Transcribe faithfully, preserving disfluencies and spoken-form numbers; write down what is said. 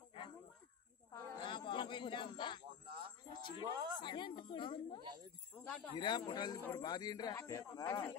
ఇరా పుట్టాలి బాధ ఏంట్రా?